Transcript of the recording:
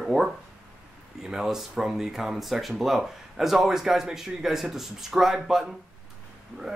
Or email us from the comment section below. As always, guys, make sure you guys hit the subscribe button.